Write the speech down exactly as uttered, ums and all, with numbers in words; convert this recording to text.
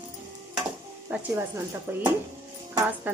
పచ్చి వాసన అంతా పోయి కాస్త.